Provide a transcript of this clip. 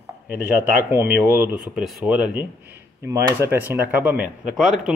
Ele já tá com o miolo do supressor ali e mais a pecinha de acabamento. É claro que tu